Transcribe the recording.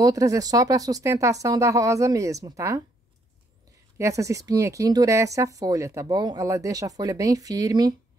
Outras é só para sustentação da rosa mesmo, tá? E essas espinhas aqui endurecem a folha, tá bom? Ela deixa a folha bem firme.